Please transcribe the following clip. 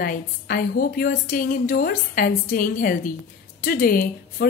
Nights. I hope you are staying indoors and staying healthy. Today, for